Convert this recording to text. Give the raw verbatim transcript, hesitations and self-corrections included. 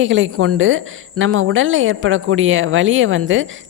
கொண்டு நம்ம உடலில் ஏற்படக்கூடிய வலியை வந்து.